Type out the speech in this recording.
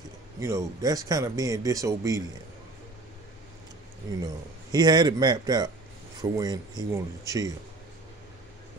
You know, that's kind of being disobedient. You know, he had it mapped out for when he wanted to chill.